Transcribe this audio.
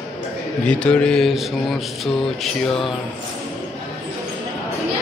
ভিতরে সমস্ত চেয়ার।